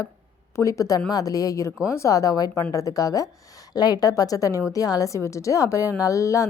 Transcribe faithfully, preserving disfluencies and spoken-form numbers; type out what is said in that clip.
புளிப்புத்தன்மை அதுலேயே இருக்கும். ஸோ அதை அவாய்ட் பண்ணுறதுக்காக லைட்டாக பச்சை தண்ணி ஊற்றி அலசி விட்டுட்டு அப்புறம் நல்லா.